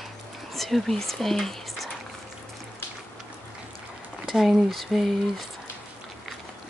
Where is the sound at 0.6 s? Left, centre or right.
Centre.